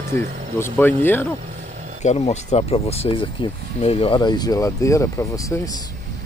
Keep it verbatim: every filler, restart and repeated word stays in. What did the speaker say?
Dos banheiros. Quero mostrar para vocês aqui melhor a geladeira para vocês.